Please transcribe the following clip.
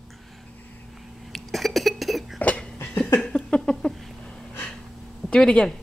Do it again.